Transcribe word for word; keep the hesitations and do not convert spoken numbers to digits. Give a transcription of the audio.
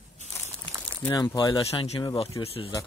Dünən paylaşan kimi bax görürsünüz.